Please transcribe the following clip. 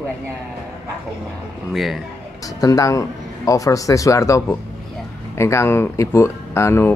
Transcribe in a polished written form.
Buahnya Pak Komar. Nggih. Tentang overstay Soeharto, Bu. Ya. Ingkang Ibu anu.